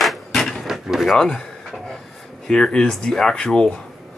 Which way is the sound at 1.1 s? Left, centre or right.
Centre.